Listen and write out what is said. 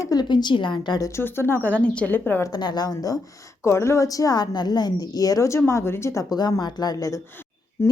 పిలిపించి ఇలా అంటాడు, చూస్తున్నావు కదా నీ చెల్లి ప్రవర్తన ఎలా ఉందో. కోడలు వచ్చి 6 నెలలు అయింది, ఏ రోజు మా గురించి తప్పుగా మాట్లాడలేదు.